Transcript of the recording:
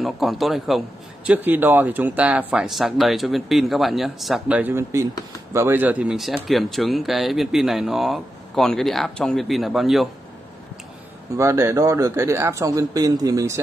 Nó còn tốt hay không. Trước khi đo thì chúng ta phải sạc đầy cho viên pin các bạn nhé, sạc đầy cho viên pin. Và bây giờ thì mình sẽ kiểm chứng cái viên pin này nó còn cái điện áp trong viên pin là bao nhiêu. Và để đo được cái điện áp trong viên pin thì mình sẽ